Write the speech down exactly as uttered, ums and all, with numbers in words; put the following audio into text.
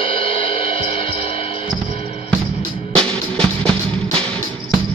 (no speech)